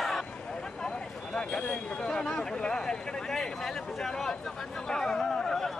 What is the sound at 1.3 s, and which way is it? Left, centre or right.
Speech, centre.